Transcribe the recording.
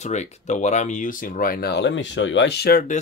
Trick that what I'm using right now. Let me show you. I shared this.